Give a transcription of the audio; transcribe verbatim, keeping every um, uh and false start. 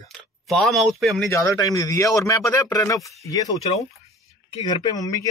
Farm house पे हमने ज़्यादा टाइम दे दिया। और मैं पता है प्रणव ये सोच रहा हूँ कि घर पे मम्मी की।